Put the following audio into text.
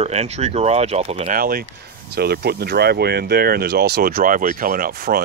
Entry garage off of an alley. So they're putting the driveway in there, and there's also a driveway coming out front.